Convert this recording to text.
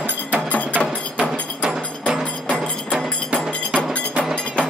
(no speech)